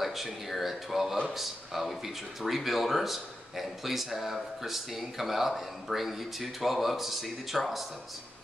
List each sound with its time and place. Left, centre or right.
0.0 s speech: centre